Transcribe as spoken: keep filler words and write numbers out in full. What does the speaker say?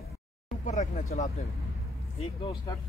ऊपर रखना चलाते हुए, एक दो स्टेप।